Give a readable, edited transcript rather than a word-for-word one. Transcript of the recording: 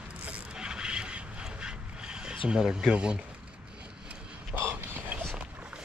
That's another good one. Oh, yes.